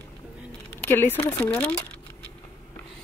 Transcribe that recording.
No me animo. ¿Qué le hizo la señora?